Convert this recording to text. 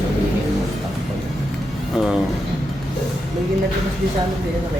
Sabihin mo, stop. Oo. May ginagamas din sa amin din. Ano,